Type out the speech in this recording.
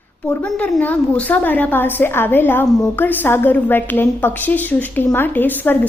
પોરબંદરના ગોસાબારા પાસે આવેલા મોકર સાગર વેટલેન્ડ પક્ષી સૃષ્ટિ માટે સ્વર્ગ.